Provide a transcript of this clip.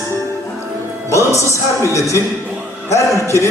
Bağımsız her milletin, her ülkenin.